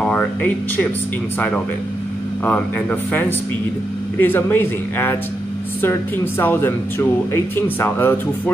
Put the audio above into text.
Are 8 chips inside of it, and the fan speed, it is amazing at 13,000 to 18,000 to